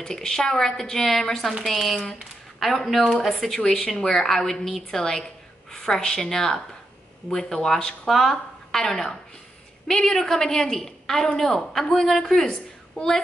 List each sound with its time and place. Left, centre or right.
0.0 s a woman's voice: centre
8.1 s a woman's voice: centre